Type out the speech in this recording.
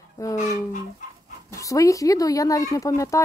В своїх відео я навіть не пам'ятаю.